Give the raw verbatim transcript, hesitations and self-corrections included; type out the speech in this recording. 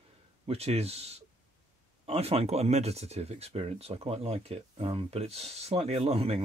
which is, I find, quite a meditative experience. I quite like it, um, but it's slightly alarming.